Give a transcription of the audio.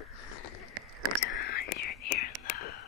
Down your earlobe.